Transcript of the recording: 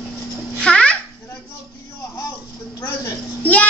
Huh? Can I go to your house with presents? Yeah.